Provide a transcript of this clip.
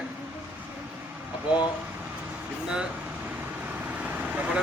അപ്പോൾ ഇന്ന് നമ്മുടെ